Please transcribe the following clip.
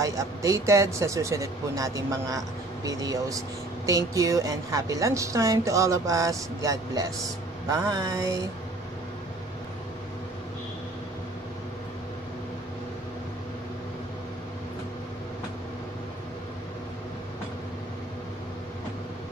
Updated sa susunod po nating mga videos. Thank you and happy lunchtime to all of us. God bless. Bye!